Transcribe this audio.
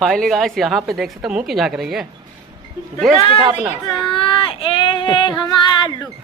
Finally guys यहाँ पे देख सकते हो, मुंह क्यों झाँक रही है, ड्रेस दिखा अपना। ये है हमारा लुक।